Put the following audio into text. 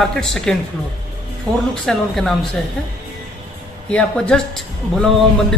Market second floor, four look salon के नाम से है। ये आपको जस्ट भोला बाबा मंदिर।